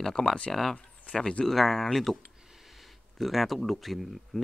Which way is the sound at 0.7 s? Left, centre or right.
Left.